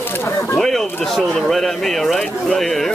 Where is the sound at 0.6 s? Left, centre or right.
Centre.